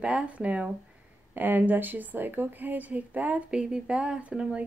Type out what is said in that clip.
Bath now. And she's like, okay, take bath, baby, bath. And I'm like,